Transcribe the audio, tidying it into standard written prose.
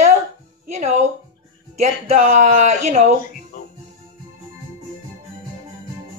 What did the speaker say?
You know, get the, you know,